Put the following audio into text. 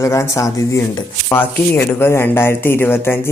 നൽകാൻ സാധ്യതയുണ്ട്. ബാക്കി കേടുകൾ 2025.